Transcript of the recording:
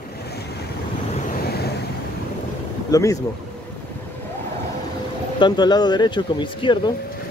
Lo mismo, tanto al lado derecho como izquierdo.